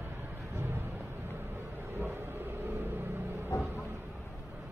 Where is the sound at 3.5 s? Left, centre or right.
Left.